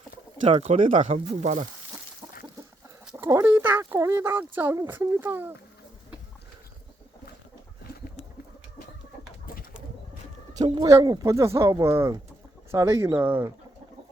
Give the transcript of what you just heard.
자, 고래닭 한번 봐라. 고리닭, 고리닭 잘 먹습니다. 정부 양곡 보조 사업은 싸래기는.